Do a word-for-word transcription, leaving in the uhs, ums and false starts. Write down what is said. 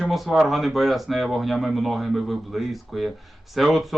Сварга небесна вогнями многими виблискує, все.